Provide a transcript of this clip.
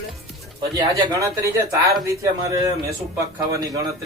પછી આજે ગણતરી છે, 4 દી મારે મૈસૂર પાક ખાવાની ગણતરી.